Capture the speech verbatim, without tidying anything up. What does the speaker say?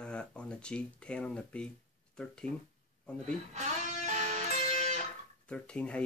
uh, on the G, ten on the B, thirteen on the B, thirteen high.